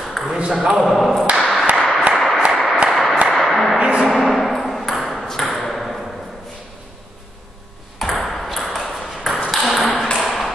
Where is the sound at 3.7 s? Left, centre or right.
Right.